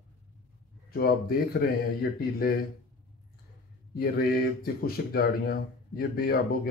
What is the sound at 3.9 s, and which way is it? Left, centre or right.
Speech, left.